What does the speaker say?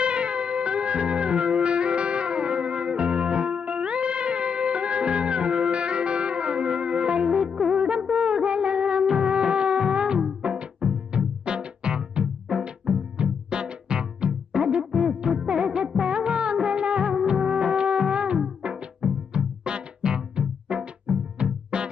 பள்ளிக்கூடம் போகலாமா? அதுக்கு புத்தகத்தை வாங்கலாமா?